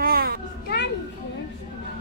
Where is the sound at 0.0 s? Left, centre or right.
Right.